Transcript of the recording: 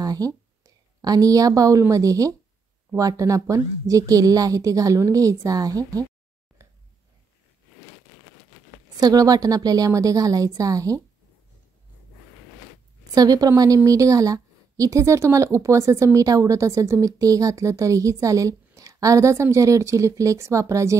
आहे आणि या बाउलमध्ये हे वाटण आपण जे केलेलं आहे ते घालून घ्यायचं आहे. सगळं वाटण आपल्याला यामध्ये घालायचं आहे. चवीप्रमाणे मीठ घाला. इथे जर तुम्हाला उपवासाचं मीठ आवडत असेल तुम्ही ते घातलं तरीही चालेल. अर्धा चमचा red chilli flakes वापरा.